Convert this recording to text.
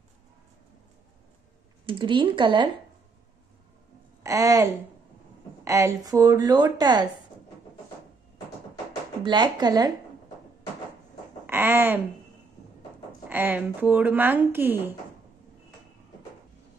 Green color. L, L for lotus. Black color. M, M for monkey.